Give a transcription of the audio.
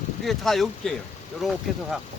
이게 다 여기에요. 요렇게 해서 다.